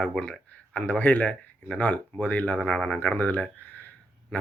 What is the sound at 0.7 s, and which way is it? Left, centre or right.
Speech, left.